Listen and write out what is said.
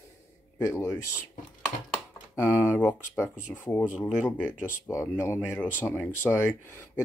Bit loose. Rocks backwards and forwards a little bit, just by a millimeter or something. So it